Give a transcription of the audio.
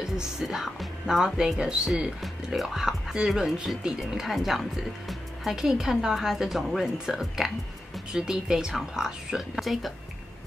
是4号，然后这个是6号，滋润质地的，你们看这样子，还可以看到它这种润泽感，质地非常滑顺。这个。